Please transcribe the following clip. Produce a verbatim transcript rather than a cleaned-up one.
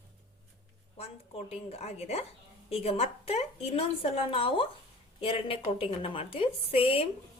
ಒಂದು ಕೋಟಿಂಗ್ ಆಗಿದೆ. ಈಗ ಮತ್ತೆ ಇನ್ನೊಂದು ಸಲ ನಾವು ಎರಡನೇ ಕೋಟಿಂಗನ್ನು ಮಾಡ್ತೀವಿ. ಸೇಮ್.